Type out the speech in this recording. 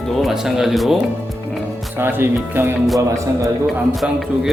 도 마찬가지로 42평형과 마찬가지로 안방 쪽에.